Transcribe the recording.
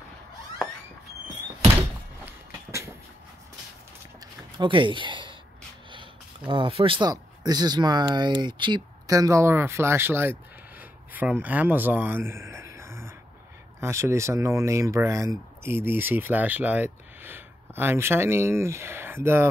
Okay, first up, this is my cheap $10 flashlight from Amazon. Actually, it's a no-name brand EDC flashlight. I'm shining the